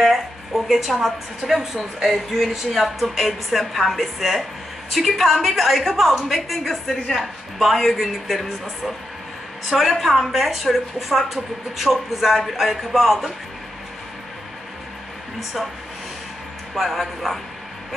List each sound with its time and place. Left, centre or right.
0.0 s a woman's voice: centre
16.7 s a woman's voice: centre